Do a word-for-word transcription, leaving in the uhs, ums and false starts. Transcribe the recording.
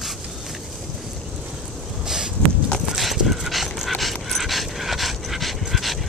(no speech)